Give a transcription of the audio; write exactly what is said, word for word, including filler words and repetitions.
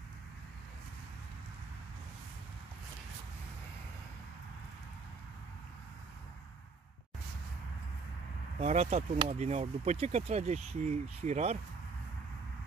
Am ratat unul adineauri. După ce că trage și, și rar,